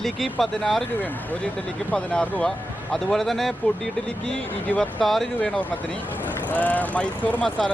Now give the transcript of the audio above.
ഇഡ്ഡലിക്ക് 16 രൂപയാണ്. ഒരു ഇഡ്ഡലിക്ക് 16 രൂപ. അതുപോലെ തന്നെ പൊടി ഇഡ്ഡലിക്ക് 26 രൂപയാണ് ഒരെണ്ണത്തിന്. മൈസൂർ മസാല.